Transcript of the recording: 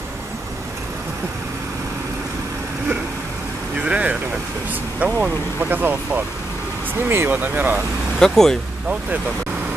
Не зря я. Кого он показал факт? Сними его номера. Какой? А вот этот.